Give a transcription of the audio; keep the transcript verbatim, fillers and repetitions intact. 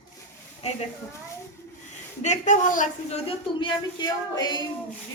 এই দেখো, দেখতে ভালো লাগছে, যদিও তুমি আমি কেউ এই।